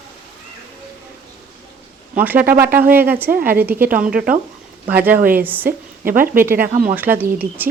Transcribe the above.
মশলাটা বাটা হয়ে গেছে, আর এদিকে টমেটোটাও ভাজা হয়ে এসছে। এবার বেটে রাখা মশলা দিয়ে দিচ্ছি।